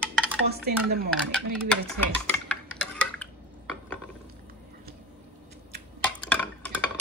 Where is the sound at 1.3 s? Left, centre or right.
Centre.